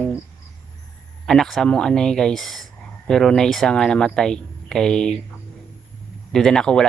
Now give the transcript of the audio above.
Anak sa among anay, guys. Pero naisa nga namatay kay duda na ako wala.